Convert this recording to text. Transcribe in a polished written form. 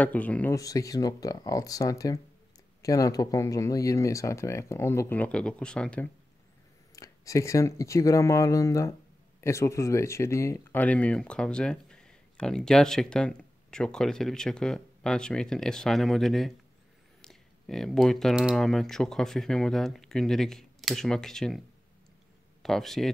Uzunluğu 8.6 santim. Genel toplam uzunluğu 20 santime yakın, 19.9 santim. 82 gram ağırlığında S30V çeliği, alüminyum kabze. Yani gerçekten çok kaliteli bir çakı. Benchmade'in efsane modeli. Boyutlarına rağmen çok hafif bir model. Gündelik taşımak için tavsiye.